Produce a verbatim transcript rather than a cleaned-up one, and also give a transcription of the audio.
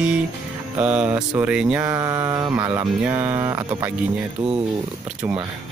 uh, sorenya, malamnya, atau paginya itu percuma.